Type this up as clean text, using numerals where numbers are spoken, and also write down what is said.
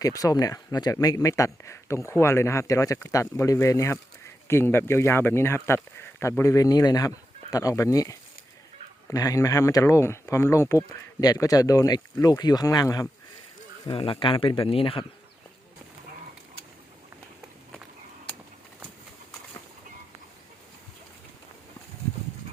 เก็บส้มเนี่ยเราจะไม่ตัดตรงขั้วเลยนะครับ แต่เราจะตัดบริเวณนี้ครับ กิ่งแบบยาวๆแบบนี้นะครับ ตัดบริเวณนี้เลยนะครับ ตัดออกแบบนี้ นะฮะเห็นไหมครับมันจะโล่งพอมันโล่งปุ๊บแดดก็จะโดนไอ้ลูกที่อยู่ข้างล่างนะครับ หลักการเป็นแบบนี้นะครับ